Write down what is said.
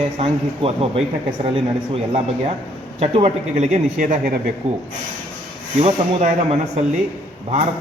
ಸಾಂಘಿಕ ಅಥವಾ ಬೈಠಕ್ ಹೆಸರಲ್ಲಿ ನಡೆಸುವ ಎಲ್ಲ ಬಗೆಯ ಚಟುವಟಿಕೆಗಳಿಗೆ ನಿಷೇಧ ಹೇರಬೇಕು. ಯುವ ಸಮುದಾಯದ ಮನಸ್ಸಲ್ಲಿ ಭಾರತ.